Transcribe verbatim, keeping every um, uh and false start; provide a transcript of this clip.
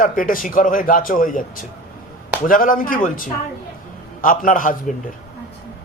আর পেটে শিকড় হয়ে গাছও হয়ে যাচ্ছে। বোঝা গেল আমি কি বলছি? আপনার হাজবেন্ডের। আচ্ছা।